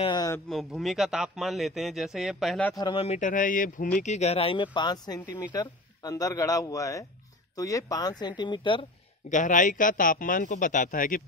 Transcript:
भूमि का तापमान लेते हैं। जैसे ये पहला थर्मामीटर है, ये भूमि की गहराई में 5 सेंटीमीटर अंदर गड़ा हुआ है, तो ये 5 सेंटीमीटर गहराई का तापमान को बताता है कि।